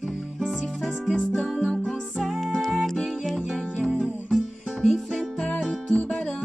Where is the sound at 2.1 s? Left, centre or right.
Centre.